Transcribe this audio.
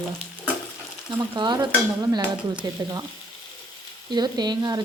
நம்ம காரத்துக்கு தகுந்தாப்புல மிளகாத்தூள் சேர்த்துக்கலாம். இதில் தேங்காய்.